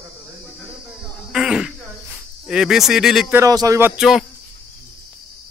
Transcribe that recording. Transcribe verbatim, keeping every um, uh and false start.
A B C D लिखते रहो सभी बच्चों।